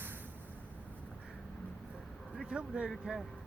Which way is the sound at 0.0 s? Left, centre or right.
Right.